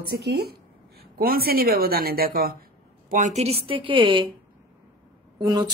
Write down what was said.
বলছে কি, কোন শ্রেণী ব্যবধানে? দেখো 35 থেকে 39।